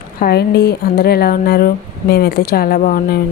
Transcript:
Hi అండి, అందరూ ఎలా ఉన్నారు? మేమైతే చాలా బాగున్నామండి.